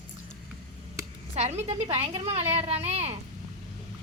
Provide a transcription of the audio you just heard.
சர்மி தம்பி பயங்கரமாக விளையாடுறானே.